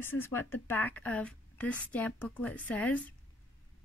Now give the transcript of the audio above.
This is what the back of this stamp booklet says.